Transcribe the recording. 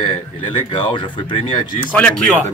Ele é legal, já foi premiadíssimo. Olha aqui, ó.